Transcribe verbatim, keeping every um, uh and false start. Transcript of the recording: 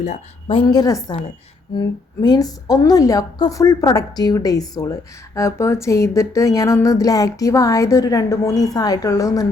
ഭയങ്കര രസമാണ്. മീൻസ് ഒന്നുമില്ല, ഒക്കെ ഫുൾ പ്രൊഡക്റ്റീവ് ഡേയ്സുകൾ. അപ്പോൾ ചെയ്തിട്ട് ഞാനൊന്ന് ഇതിൽ ആക്റ്റീവ് ആയത് ഒരു രണ്ട് മൂന്ന് ദിവസം ആയിട്ടുള്ളൂ.